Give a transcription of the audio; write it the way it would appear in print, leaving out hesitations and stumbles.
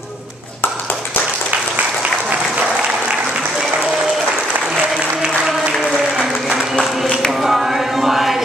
Far and wide.